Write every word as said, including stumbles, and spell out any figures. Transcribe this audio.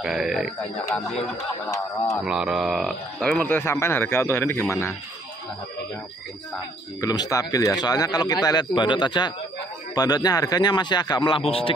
Baik. Harganya kambing melorot. Melorot. Tapi menurut sampean harga untuk hari ini gimana? Nah, harganya belum stabil. Belum stabil ya. Soalnya kalau kita lihat bandot aja, bandotnya harganya masih agak melambung sedikit.